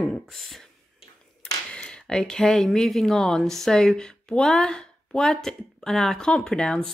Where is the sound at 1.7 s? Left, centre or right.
Centre.